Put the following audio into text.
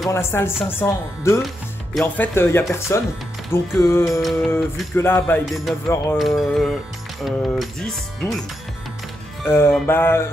Devant la salle 502 et en fait il n'y a personne. Donc vu que là bah, il est 9h10, 12, bah,